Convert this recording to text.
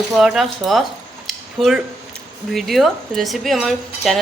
পরোটা sauce full video recipe আমার channel.